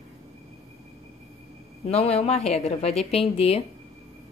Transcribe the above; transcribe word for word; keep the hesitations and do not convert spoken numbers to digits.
Não é uma regra, vai depender.